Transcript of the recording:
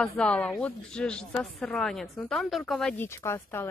Сказала, вот же ж засранец. Ну там только водичка осталась.